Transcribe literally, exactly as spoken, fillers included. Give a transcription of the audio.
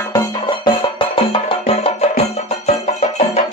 (no speech)